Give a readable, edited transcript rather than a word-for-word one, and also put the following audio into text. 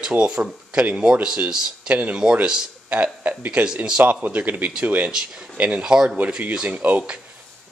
Tool for cutting mortises, tenon and mortise, because in softwood they're going to be 2-inch, and in hardwood, if you're using oak,